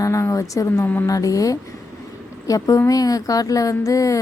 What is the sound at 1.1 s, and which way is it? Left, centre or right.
A woman's voice, left.